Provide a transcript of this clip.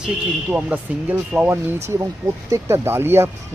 কিন্তু আমরা single flower নিয়েছি এবং প্রত্যেকটা ডালিয়া।